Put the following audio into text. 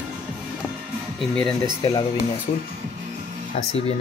Y miren, de este lado viene azul. Así viene.